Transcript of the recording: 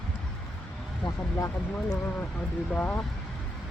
Lakad-lakad muna, o diba?